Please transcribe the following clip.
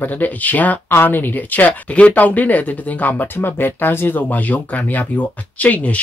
Everton တဲ့အရန်အားနေနေတဲ့အချက်တကယ်တောင့်တင်းတဲ့အသင်းတစ်သင်းကမထင်မှတ်ပဲတန်းဆင်းဇုန်မှာရုန်းကန်နေရပြီးတော့အကျိတ်နဲ့